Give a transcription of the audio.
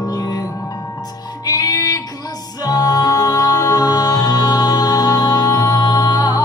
Нет и глаза.